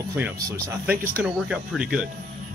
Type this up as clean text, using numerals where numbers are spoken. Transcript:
Cleanup solution. I think it's going to work out pretty good.